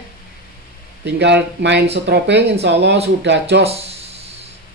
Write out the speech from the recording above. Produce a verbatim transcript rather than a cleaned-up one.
Tinggal main stropping, insya Allah sudah jos.